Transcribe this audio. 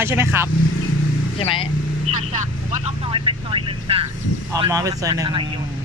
ใช่ไหมครับ ใช่ไหม ถัดจากหมู่บ้านอ้อมน้อยไปซอยหนึ่งจ้ะ อ้อมน้อยไปซอยหนึ่ง